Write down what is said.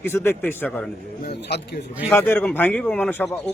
কিছু দেখতে ইচ্ছা করেন যে ছাদ কি হয়েছিল? ছাদ এরকম ভাঙি মানে সব।